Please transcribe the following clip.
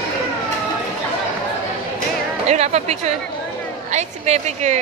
Ay, wala pa picture. Ay, si baby girl.